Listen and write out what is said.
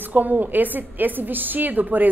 Como esse vestido, por